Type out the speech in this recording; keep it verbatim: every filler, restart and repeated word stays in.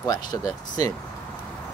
Flesh, so the sin.